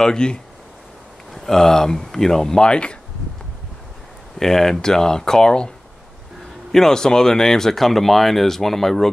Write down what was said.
Dougie, you know, Mike, and Carl. You know, some other names that come to mind is one of my real